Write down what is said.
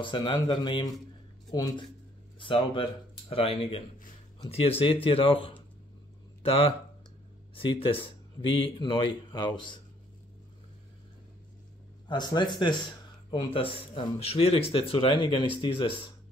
Auseinandernehmen und sauber reinigen. Und hier seht ihr auch, da sieht es wie neu aus. Als letztes und das Schwierigste zu reinigen ist dieses.